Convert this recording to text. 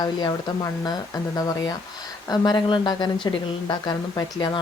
അവിടുത്തെ മണ്ണ് എന്താ പറയുക, മരങ്ങളുണ്ടാക്കാനും ചെടികളുണ്ടാക്കാനൊന്നും പറ്റില്ല.